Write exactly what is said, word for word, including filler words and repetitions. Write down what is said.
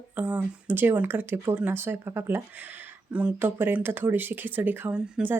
जेवण करते पूर्ण स्वयंपाक आपला. मग तोपर्यंत थोडीशी खिचडी खाऊन जाते.